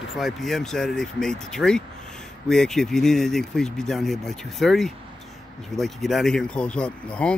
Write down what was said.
To 5 p.m. Saturday from 8 to 3. We actually, if you need anything, please be down here by 2:30. Because we'd like to get out of here and close up and go home.